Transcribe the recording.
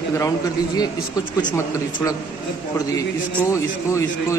Ground कर दीजिए, इसको कुछ मत करिए, छोड़ दीजिए, इसको इसको इसको।